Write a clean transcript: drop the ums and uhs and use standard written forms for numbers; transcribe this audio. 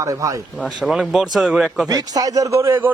ভাই। মাশাআল্লাহ, অনেক বড় সাইজের গরু এক কথায়। বিগ সাইজের গরু। এই।